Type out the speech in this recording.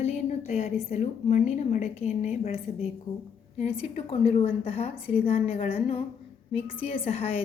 ಅಂಬಲಿಯನ್ನು ತಯಾರಿಸಲು ಮಣ್ಣಿನ ಮಡಕೆಯನ್ನೇ ಬಳಸಬೇಕು. ನೆನೆಸಿಟ್ಟುಕೊಂಡಿರುವಂತಹ ಸಿರಿಧಾನ್ಯಗಳನ್ನು ಮಿಕ್ಸಿಯ ಸಹಾಯ.